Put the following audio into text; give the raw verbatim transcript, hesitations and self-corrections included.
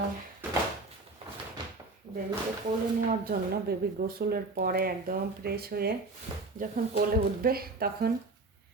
বেবিকে কোলে নেওয়ার জন্য, বেবি গোসলের পরে একদম ফ্রেশ হয়ে যখন কোলে উঠবে তখন।